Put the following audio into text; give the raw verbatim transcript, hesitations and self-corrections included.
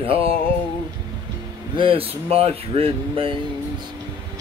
Hold, this much remains.